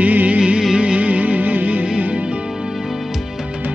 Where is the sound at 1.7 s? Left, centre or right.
Right.